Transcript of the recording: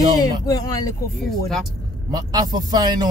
Yo, we want likkle food. Stop. Mi haffi find out.